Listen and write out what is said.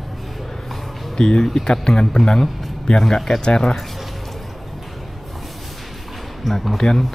Diikat dengan benang biar nggak kecer. Nah, kemudian